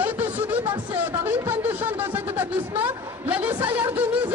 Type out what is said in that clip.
A été subi par une femme de chambre dans cet établissement. Il y a les salaires de misère.